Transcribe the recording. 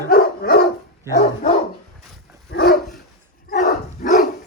Geldi.